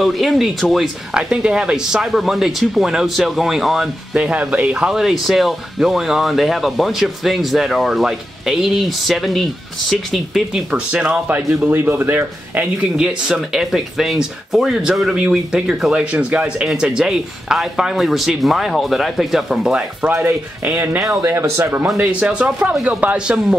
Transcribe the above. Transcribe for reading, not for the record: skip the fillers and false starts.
MDTOYS. I think they have a Cyber Monday 2.0 sale going on. They have a holiday sale going on. They have a bunch of things that are like 80, 70, 60, 50% off, I do believe, over there. And you can get some epic things for your WWE figure collections, guys. And today, I finally received my haul that I picked up from Black Friday. And now they have a Cyber Monday sale, so I'll probably go buy some more.